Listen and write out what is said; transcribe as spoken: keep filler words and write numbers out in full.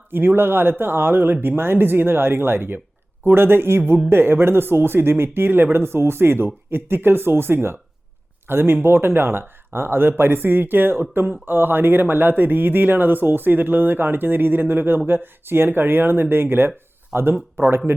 ഇനിയുള്ള കാലത്ത് ആളുകൾ ഡിമാൻഡ് ചെയ്യുന്ന കാര്യങ്ങളായിരിക്കും. കൂടാതെ ഈ വുഡ് എവിടെ നിന്ന് സോഴ്സ് ചെയ്തു, മെറ്റീരിയൽ എവിടെ നിന്ന് സോഴ്സ് ചെയ്തു, എത്തിക്കൽ സോഴ്സിങ്, അതും ഇമ്പോർട്ടന്റ് ആണ്. ആ, അത് പരിസ്ഥിതിക്ക് ഒട്ടും ആ, ഹാനികരമല്ലാത്ത രീതിയിലാണ് അത് സോഴ്സ് ചെയ്തിട്ടുള്ളതെന്ന് കാണിക്കുന്ന രീതിയിൽ എന്തെങ്കിലുമൊക്കെ നമുക്ക് ചെയ്യാൻ കഴിയുകയാണെന്നുണ്ടെങ്കിൽ അതും പ്രോഡക്റ്റിന്റെ.